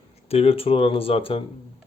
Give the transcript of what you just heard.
Devir tur oranı zaten.